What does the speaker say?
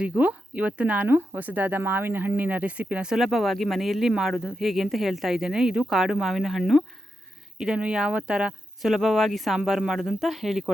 ಎಲ್ರಿಗೂ ಇವತ್ತು ನಾನು ಹೊಸದಾದ ಮಾವಿನ ಹಣ್ಣಿನ ರೆಸಿಪಿನ ಸುಲಭವಾಗಿ ಮನೆಯಲ್ಲಿ ಮಾಡೋದು ಹೇಗೆ ಅಂತ ಹೇಳ್ತಾ ಇದ್ದೇನೆ. ಇದು ಕಾಡು ಮಾವಿನ ಹಣ್ಣು. ಇದನ್ನು ಯಾವ ಥರ ಸುಲಭವಾಗಿ ಸಾಂಬಾರು ಮಾಡೋದು ಅಂತ ಹೇಳಿಕೊಡ್ತೇನೆ.